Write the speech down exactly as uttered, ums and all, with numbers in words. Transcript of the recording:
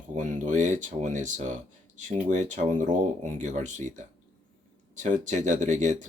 혹은 노예의 차원에서 친구의 차원으로 옮겨갈 수 있다. 첫 제자들에게.